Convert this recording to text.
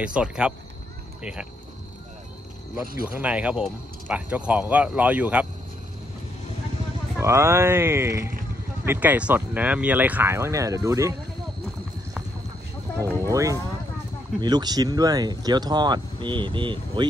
สดครับ นี่ฮะ รถอยู่ข้างในครับผมไปเจ้าของก็รออยู่ครับ ว้าย นิดไก่สดนะ มีอะไรขายบ้างเนี่ย เดี๋ยวดูดิ โอ้ย มีลูกชิ้นด้วย เกี๊ยวทอด นี่นี่โอ้ย